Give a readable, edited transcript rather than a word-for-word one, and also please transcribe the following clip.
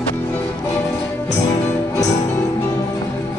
(no speech)